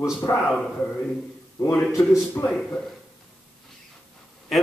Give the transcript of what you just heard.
Was proud of her and wanted to display her. And